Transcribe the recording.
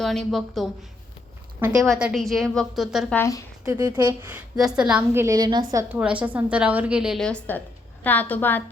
आणि बघतो. तेव्हा आता DJ बघतो तर काय, ते तिथे जास्त लांब गेलेले नसतात, थोड्याशाच अंतरावर गेलेले असतात. राहतो.